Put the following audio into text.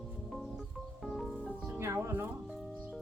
เหงาแล้วเนาะ